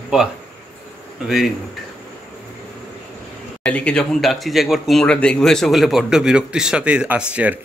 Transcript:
বাহ, very good. আলিকে যখন ডাকছি যে একবার কুমড়োটা দেখবো এসে বলে বড্ড বিরক্তির সাথে আসছে আর কি।